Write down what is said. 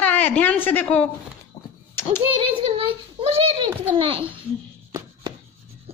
है, ध्यान से देखो। मुझे इरेज करना है, मुझे इरेज करना है।